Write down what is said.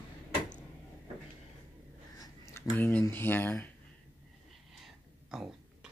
Room in here. Oh.